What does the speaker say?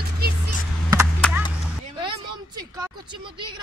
Ti si. E, momci, kako ćemo da igramo?